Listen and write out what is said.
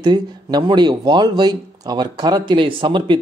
நம்முடைய வாழ்வை அவர் கரத்திலே சமர்ப்பித்து.